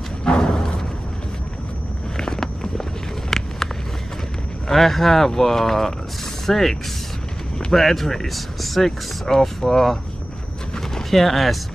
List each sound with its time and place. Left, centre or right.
0.2 s a sound: left
2.1 s vehicle: centre
4.6 s speech: centre
11.1 s speech: centre